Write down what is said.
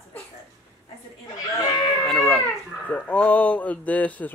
That's what I said. I said in a rug. And a rug. So all of this is